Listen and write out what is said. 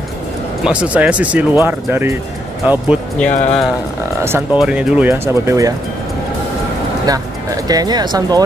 Maksud saya sisi luar dari boothnya SunPower ini dulu ya, sahabat PU ya. Nah, kayaknya SunPower